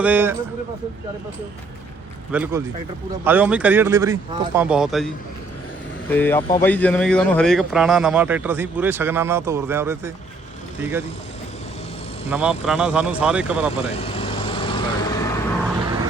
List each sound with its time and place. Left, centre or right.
0.0 s speech: centre
2.3 s speech: centre
12.3 s speech: centre
13.9 s vehicle: centre